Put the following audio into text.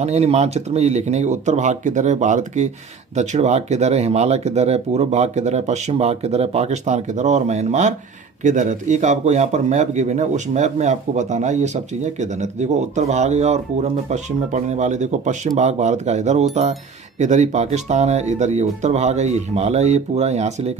यानी मानचित्र में ये लिखने के उत्तर भाग किधर है भारत के, दक्षिण भाग किधर है, हिमालय किधर है, पूर्व भाग किधर है, पश्चिम भाग किधर है, पाकिस्तान किधर है और म्यांमार किधर है। तो एक आपको यहाँ पर मैप गिवन है, उस मैप में आपको बताना है ये सब चीज़ें किधर है। तो देखो उत्तर भाग है और पूर्व में पश्चिम में पड़ने वाले, देखो पश्चिम भाग भारत का इधर होता है, इधर ही पाकिस्तान है, इधर ये उत्तर भाग है, ये हिमालय, ये पूरा यहाँ से लेकर।